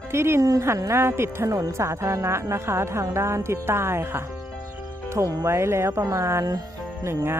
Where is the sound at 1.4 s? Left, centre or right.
Right.